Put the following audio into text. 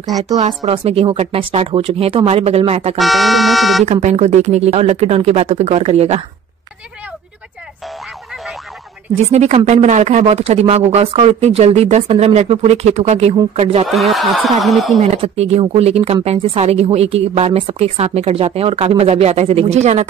है तो आस पड़ोस में गेहूं कटना स्टार्ट हो चुके हैं। तो हमारे बगल में आया था कंपेन, तो मैं चली गई कंपेन को देखने के लिए और लक्की डॉन की बातों पर गौर करिएगा। जिसने भी कंपेन बना रखा है बहुत अच्छा दिमाग होगा उसका, और इतनी जल्दी 10-15 मिनट में पूरे खेतों का गेहूं कट जाते हैं। हाथ से काटने में इतनी मेहनत लगती है गेहूं को, लेकिन कंपेन से सारे गेहूं एक ही बार में सबके एक साथ में कट जाते हैं और काफी मजा भी आता है इसे देखने। मुझे जाना।